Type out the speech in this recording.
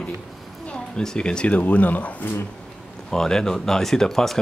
Yeah. Let me see, you can see the wound or not. Wow, then now I see the pus.